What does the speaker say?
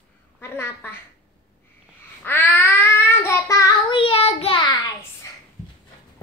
Warna apa? Ah, nggak tahu ya guys.